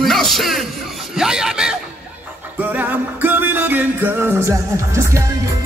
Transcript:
Nothing. You hear me? But I'm coming again, 'cause I just gotta get.